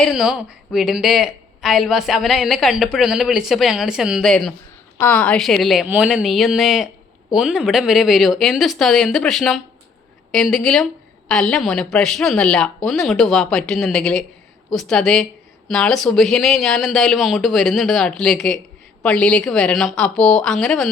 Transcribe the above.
ആയിരുന്നു വീടിന്റെ അയൽവാസി. അവനെ എന്നെ കണ്ടപ്പോഴും എന്നെ വിളിച്ചപ്പോൾ ഞങ്ങൾ ചെന്നതായിരുന്നു. ആ അത് ശരിയല്ലേ മോനെ, നീയൊന്ന് ഇവിടം വരെ വരുമോ? എന്ത് ഉസ്താദേ, എന്ത് പ്രശ്നം? എന്തെങ്കിലും? അല്ല മോനെ, പ്രശ്നമൊന്നുമല്ല, ഒന്നിങ്ങോട്ട് വാ പറ്റുന്നുണ്ടെങ്കിൽ. ഉസ്താദേ, നാളെ സുബഹിനെ ഞാൻ എന്തായാലും അങ്ങോട്ട് വരുന്നുണ്ട് നാട്ടിലേക്ക്, പള്ളിയിലേക്ക് വരണം. അപ്പോൾ അങ്ങനെ വന്ന്.